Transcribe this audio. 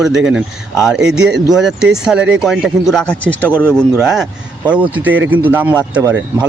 করে দেখে নেন। আর এই দিয়ে 2023 সালের এই কয়েনটা কিন্তু রাখার চেষ্টা করবে বন্ধুরা, হ্যাঁ, পরবর্তীতে এর কিন্তু দাম বাড়তে পারে। ভালো।